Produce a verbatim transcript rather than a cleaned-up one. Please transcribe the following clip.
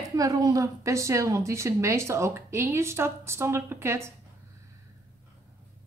Mijn ronde penseel, want die zit meestal ook in je standaardpakket.